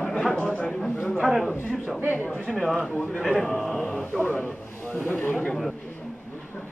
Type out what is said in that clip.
차를 좀 주십시오. 네. 주시면.